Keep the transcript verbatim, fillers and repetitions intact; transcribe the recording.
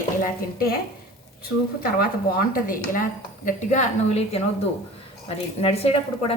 ఇలా తింటే చూపు తర్వాత బాగుంటుంది. ఇలా గట్టిగా నవ్వులే తినొద్దు. మరి నడిచేటప్పుడు కూడా.